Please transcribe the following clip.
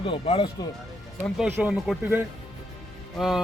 ಬಹಳಷ್ಟು ಸಂತೋಷವನ್ನು ಕೊಟ್ಟಿದೆ.